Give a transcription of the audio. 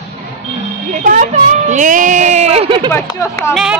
ये बच्चों।